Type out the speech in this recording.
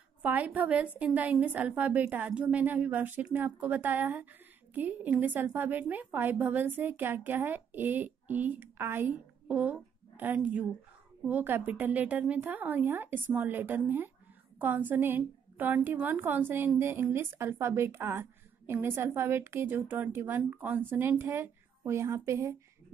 5 vowels in the English alphabet are, जो मैंने अभी वर्कशीट में आपको बताया है कि इंग्लिश अल्फ़ाबेट में 5 वॉवेल्स है। क्या क्या है? A, E, I, O and U। वो कैपिटल लेटर में था और यहाँ स्मॉल लेटर में है। Consonant 21 consonant in the English alphabet are, English alphabet के जो 21 कॉन्सोनेंट है वो यहाँ पे है।